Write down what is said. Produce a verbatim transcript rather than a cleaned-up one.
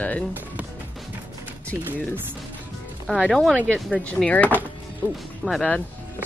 Good to use. Uh, I don't want to get the generic, oh, my bad.